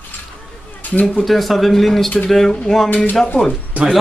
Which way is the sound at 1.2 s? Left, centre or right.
Centre.